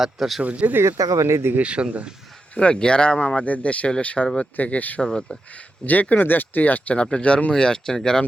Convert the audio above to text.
সবুজ, যেদিকে তাকাবেন এদিকে সুন্দর। গ্রাম আমাদের দেশে হলো সর্ব থেকে সর্বত। যে কোনো দেশ থেকে আসছেন, আপনি জন্ম হয়ে আসছেন গ্রাম।